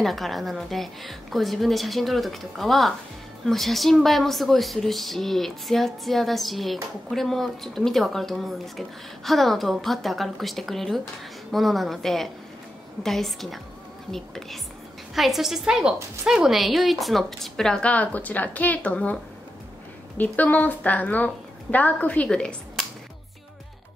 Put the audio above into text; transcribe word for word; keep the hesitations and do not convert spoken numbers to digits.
なカラーなので、こう自分で写真撮る時とかはもう写真映えもすごいするし、ツヤツヤだし、これもちょっと見てわかると思うんですけど、肌のトーンをパッて明るくしてくれるものなので大好きなリップです。はい、そして最後最後ね、唯一のプチプラがこちら、ケイトのリップモンスターのダークフィグです。